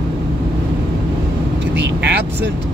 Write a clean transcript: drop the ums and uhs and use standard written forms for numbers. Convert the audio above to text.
To be absent